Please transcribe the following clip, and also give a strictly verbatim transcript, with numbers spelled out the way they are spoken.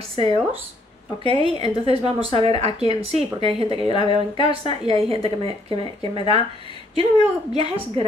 Paseos, ¿ok? Entonces vamos a ver a quién sí, porque hay gente que yo la veo en casa y hay gente que me, que me, que me da. Yo no veo viajes.